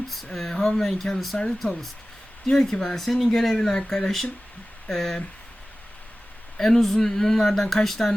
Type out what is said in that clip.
How many candles are the tallest? Diyor ki bana, senin görevin arkadaşın en uzun mumlardan kaç tane